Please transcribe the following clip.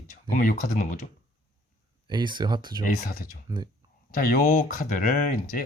그러면 이 카드는 뭐죠? 에이스 하트죠. 에이스 하트죠. 네. 자, 요 카드를 이제.